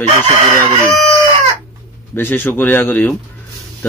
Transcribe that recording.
Beci cúkuriya goríyum. Beci cúkuriya goríyum.